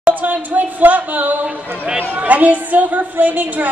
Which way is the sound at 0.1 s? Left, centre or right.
Right.